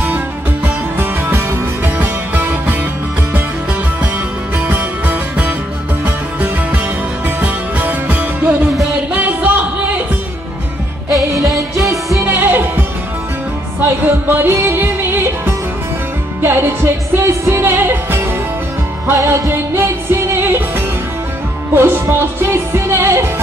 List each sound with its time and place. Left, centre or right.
0.7 s music: right
4.6 s music: right
11.4 s music: right
12.3 s music: right